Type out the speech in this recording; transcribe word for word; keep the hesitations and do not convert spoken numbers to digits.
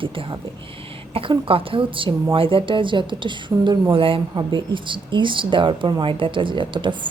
দিতে হবে। এখন কথা হচ্ছে, ময়দাটা যতটা সুন্দর মোলায়েম হবে, ইস্ট ইস্ট দেওয়ার পর ময়দাটা যতটা।